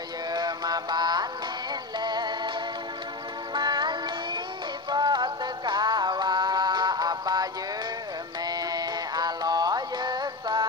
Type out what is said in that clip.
เยอมาบานเนแล มาลีปตกาวา อาบาเยแม่อาลอเยซา